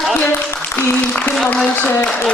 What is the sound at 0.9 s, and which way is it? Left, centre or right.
A woman's voice, left.